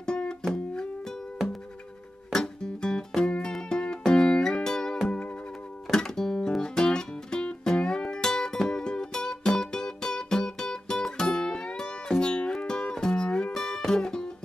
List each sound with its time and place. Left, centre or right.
0.0 s music: centre
2.3 s music: centre
13.5 s music: centre